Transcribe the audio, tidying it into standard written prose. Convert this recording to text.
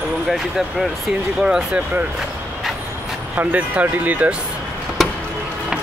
এবং গাড়িটিতে আপনার সিএনজি করা আছে আপনার 130 লিটার্স।